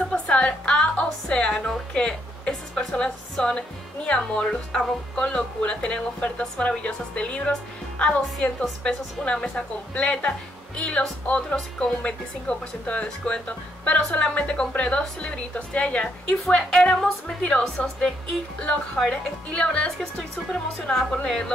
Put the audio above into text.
A pasar a Océano, que estas personas son mi amor, los amo con locura. Tienen ofertas maravillosas de libros a 200 pesos una mesa completa y los otros con un 25% de descuento. Pero solamente compré dos libritos de allá y fue Éramos Mentirosos de E. Lockhart, y la verdad es que estoy súper emocionada por leerlo.